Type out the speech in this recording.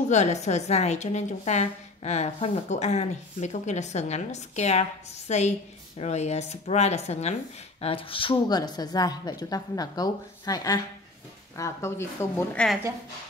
Sugar là sờ dài cho nên chúng ta khoanh vào câu A này, mấy câu kia là sờ ngắn, scare, say rồi surprise là sờ ngắn, sugar là sờ dài, vậy chúng ta không là câu 2A. Câu gì? Câu 4A chứ.